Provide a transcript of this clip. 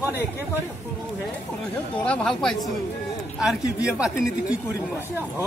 একেবাৰে সৰুহে। দৰা ভাল পাইছো, আৰু কি বিয়া পাতি নিদি কি কৰিম মই?